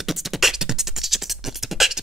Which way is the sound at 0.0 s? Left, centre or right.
Centre.